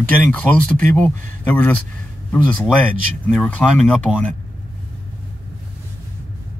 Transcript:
Getting close to people that were just, there was this ledge and they were climbing up on it.